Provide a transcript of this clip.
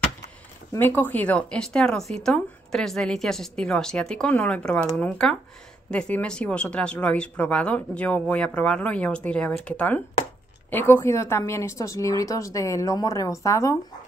Me he cogido este arrocito, Tres Delicias estilo asiático, no lo he probado nunca. Decidme si vosotras lo habéis probado, yo voy a probarlo y ya os diré a ver qué tal. He cogido también estos libritos de lomo rebozado.